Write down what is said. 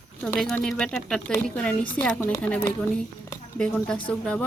তো বেগুনির ব্যাটারটা তৈরি করে নিচ্ছি। এখন এখানে বেগুনটা চুবড়াবো।